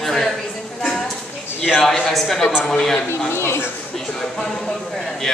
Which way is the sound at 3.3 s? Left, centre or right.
Left.